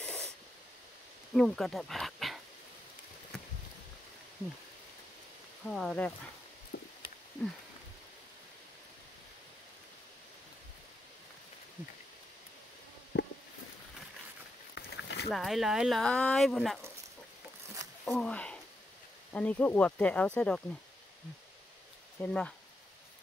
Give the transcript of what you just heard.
ยุงกัดหน้าผาก นี่ พอแล้ว หลายหลายหลายพุ้นน่ะ โอ้ย อันนี้คืออวบแต่เอาซะดอกนี่ เห็นบ่